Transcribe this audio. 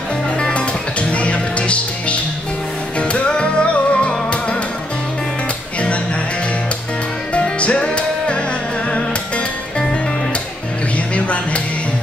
To the empty station, Lord, in the night. Turn, you hear me running.